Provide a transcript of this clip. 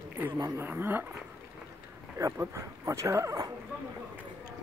İdmanlarını yapıp maça.